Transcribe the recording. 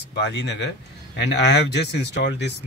Balinagar, and I have just installed this